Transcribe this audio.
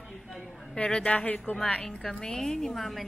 Pero dahil kumain kami ni Mama.